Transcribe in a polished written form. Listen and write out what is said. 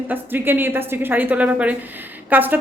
তার স্ত্রীকে নিয়ে, তার স্ত্রীকে শাড়ি তোলার ব্যাপারে কাজটা।